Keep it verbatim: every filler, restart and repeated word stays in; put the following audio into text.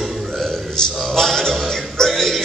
Why don't you pray?